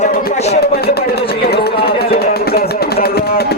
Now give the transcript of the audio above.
500 रुपयांचं पारितोषिक. युवराज सोलंकर.